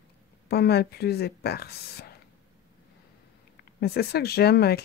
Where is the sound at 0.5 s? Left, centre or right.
Left.